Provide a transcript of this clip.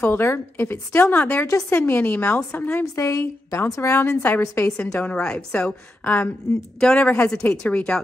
Folder. If it's still not there, just send me an email. Sometimes they bounce around in cyberspace and don't arrive. So don't ever hesitate to reach out.